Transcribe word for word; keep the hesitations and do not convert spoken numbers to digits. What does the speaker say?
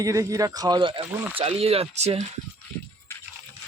দেখি দেখি এরা খাওয়া দাওয়া এখনো চালিয়ে যাচ্ছে।